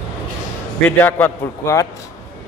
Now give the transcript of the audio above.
BDA 4x4.